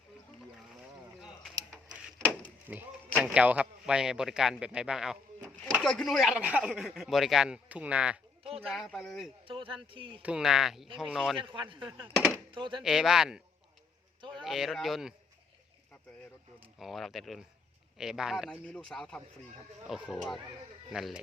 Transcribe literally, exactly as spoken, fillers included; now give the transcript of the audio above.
นี่ช่างเจ้าครับว่ายังไงบริการแบบไหนบ้างเอา จอยคุณนุ้ยอะไร บริการทุ่งนา โทรทัน งานไปเลย โทรทันที ทุ่งนาห้องนอน ควันโทรทันที เอบ้าน โทรทัน เอรถยนต์ ครับแต่รถยนต์ อ๋อเราแต่รถยนต์เอบ้าน บ้านไหนมีลูกสาวทำฟรีครับ โอ้โห นั่นแหละ